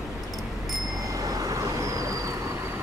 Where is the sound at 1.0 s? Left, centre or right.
Right.